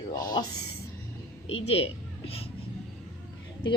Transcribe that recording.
রস, এই যে।